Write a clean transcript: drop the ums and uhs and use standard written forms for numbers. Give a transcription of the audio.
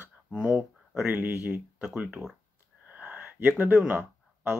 Мов, релігій та культур. Як не дивно, але